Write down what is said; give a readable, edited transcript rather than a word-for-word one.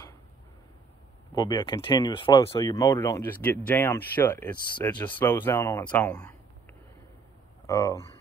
Will be a continuous flow, so your motor don't just get jammed shut. It just slows down on its own.